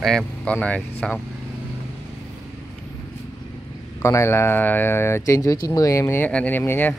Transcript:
Em con này xong. Con này là trên dưới 90 em nhé, anh em nhé.